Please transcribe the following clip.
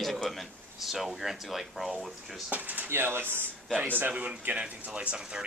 Equipment. So we're going to like roll with just Yeah, like Kenny said, we wouldn't get anything till like 7:30.